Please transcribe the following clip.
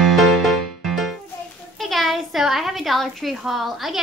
Hey guys, so I have a Dollar Tree haul again.